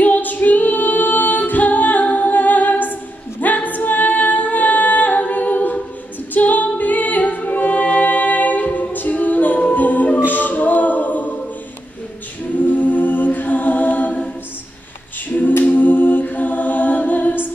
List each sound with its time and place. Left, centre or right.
0.0 s a capella: left
6.3 s music: left
12.6 s a capella: left
15.3 s a capella: left
15.6 s music: left